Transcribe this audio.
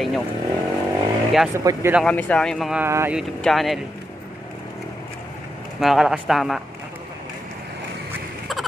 Inyo. Kaya support nyo lang kami sa aming mga YouTube channel. Mga kalakas tama.